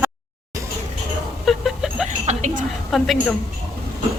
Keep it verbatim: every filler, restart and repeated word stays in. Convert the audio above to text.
반땡점. 반땡점.